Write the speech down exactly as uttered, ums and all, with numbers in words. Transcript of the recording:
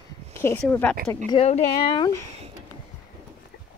Okay, so we're about to go down.